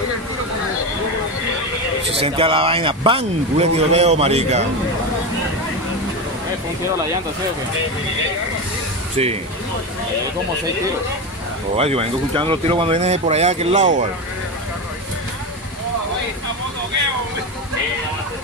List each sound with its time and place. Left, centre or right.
2.1 s a man's voice: centre
11.7 s speech: centre